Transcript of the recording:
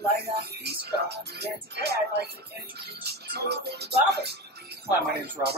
Lighthouse Bistro. And today I'd like to introduce you to Robert. Hi, my name's Robert.